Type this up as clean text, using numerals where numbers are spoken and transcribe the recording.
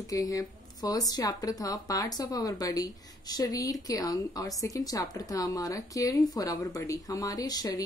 चुके हैं। First chapter था parts of our body, शरीर के अंग, और सेकंड चैप्टर था हमारा caring for our body, हमारे शरीर।